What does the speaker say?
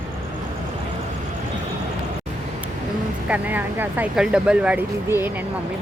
મુસ્કાને આ cycle double વાળી લીધી એને એની મમ્મી.